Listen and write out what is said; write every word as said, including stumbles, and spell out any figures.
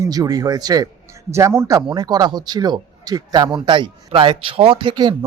Injury হয়েছে। যেমনটা মনে করা হচ্ছিল ঠিক তেমনটাই। প্রায় ছ থেকে।